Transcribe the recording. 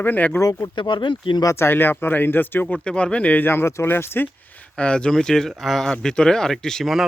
Agro করতে পারবেন, কিংবা চাইলে আপনারা ইন্ডাস্ট্রিও করতে পারবেন। এই যে আমরা চলে আসছি জমিটির ভিতরে আরেকটি সীমানা।